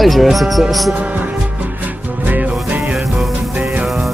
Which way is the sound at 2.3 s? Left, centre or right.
Right.